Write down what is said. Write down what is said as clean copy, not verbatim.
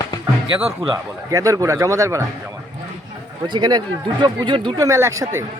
গেদরকুড়া বলে। গেদরকুড়া, জমাদার পাড়া। বলছি এখানে দুটো পুজোর দুটো মেলা একসাথে?